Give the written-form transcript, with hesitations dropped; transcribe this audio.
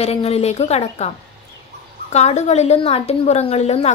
വിവരങ്ങളിലേക്ക് കടക്കാം. കാടുകളിലും നാട്ടിൻപുറങ്ങളിലും.